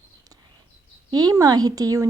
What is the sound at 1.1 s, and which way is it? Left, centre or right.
Speech, right.